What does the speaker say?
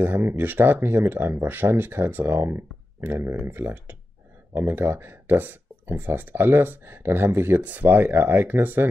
Wir starten hier mit einem Wahrscheinlichkeitsraum, nennen wir ihn vielleicht Omega, das umfasst alles. Dann haben wir hier zwei Ereignisse.